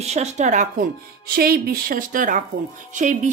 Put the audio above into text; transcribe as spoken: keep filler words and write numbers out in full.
বিশ্বাসটা রাখুন, সেই বিশ্বাসটা রাখুন, সেই।